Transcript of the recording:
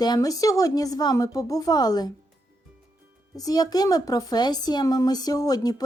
Де ми сьогодні з вами побували? З якими професіями ми сьогодні